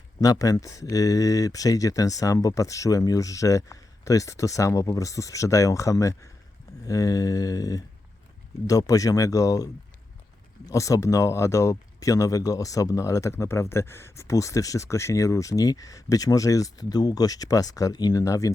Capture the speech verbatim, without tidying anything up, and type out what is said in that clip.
Napęd yy, przejdzie ten sam, bo patrzyłem już, że to jest to samo, po prostu sprzedają hamy yy, do poziomego osobno, a do pionowego osobno, ale tak naprawdę wpusty wszystko się nie różni. Być może jest długość paska inna, więc